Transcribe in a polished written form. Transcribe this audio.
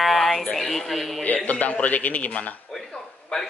Saya Iin. Ya, tentang proyek ini gimana?